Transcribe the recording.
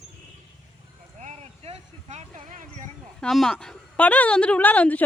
ஆமாம், படம் வந்துட்டு உள்ளார வந்துச்சு.